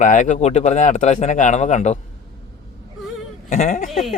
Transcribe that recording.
പ്രായമൊക്കെ കൂട്ടി പറഞ്ഞാൽ അടുത്ത പ്രാവശ്യം തന്നെ കാണുമ്പോൾ കണ്ടോ?